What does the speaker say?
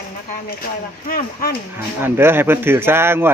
นะคะ แม่จ้อยว่าห้ามอั้น ห้ามอั้นเด้อ ให้เพิ่นถืกซะงวด